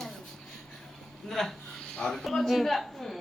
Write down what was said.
Indira.